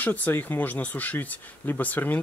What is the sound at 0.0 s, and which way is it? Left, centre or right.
Speech, left.